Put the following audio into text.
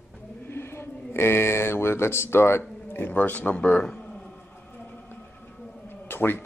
And let's start in verse number 23.